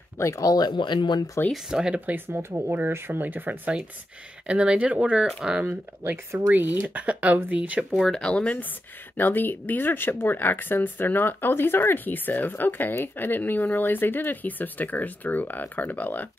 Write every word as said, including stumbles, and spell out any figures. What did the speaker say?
Like all at one, in one place. So I had to place multiple orders from like different sites. And then I did order um like three of the chipboard elements. Now the these are chipboard accents. They're not, oh, these are adhesive. Okay. I didn't even realize they did adhesive stickers through uh, Cartabella.